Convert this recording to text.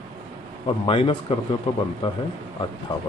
और माइनस करते हो तो बनता है 58।